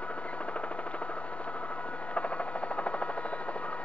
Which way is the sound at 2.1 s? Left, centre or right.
Left.